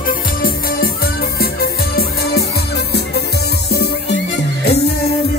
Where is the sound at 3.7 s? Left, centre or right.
Left.